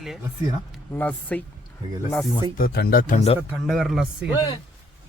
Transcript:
लस्सी आहे ना? लस्सी. हे घे, लस्सी. लस्सी. मस्त थंड थंड. मस्त थंडगार लस्सी घेतली.